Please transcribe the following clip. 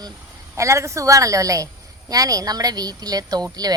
എല്ലാവർക്കും സുഖമാണല്ലോ അല്ലേ? ഞാനേ നമ്മുടെ വീട്ടിൽ തോട്ടിൽ.